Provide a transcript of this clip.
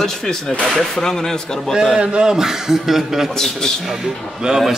É difícil, né? Até frango, né? Os caras botam. É, não, mas. Não, mas.